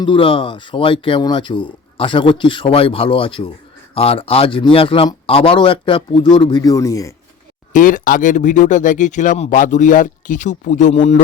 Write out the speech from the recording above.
বন্ধুরা, সবাই কেমন আছো? আশা করছি সবাই ভালো আছো। আর আজ নিয়ে আসলাম আবারও একটা পুজোর ভিডিও নিয়ে। এর আগের ভিডিওটা দেখিয়েছিলাম বাদুড়িয়ার কিছু পুজো মণ্ডপ।